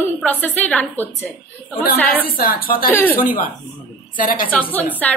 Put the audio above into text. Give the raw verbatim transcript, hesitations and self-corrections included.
প্রসেসে রান করছে। তখন স্যার ছ তারিখ শনিবার স্যারের কাছে তখন স্যার।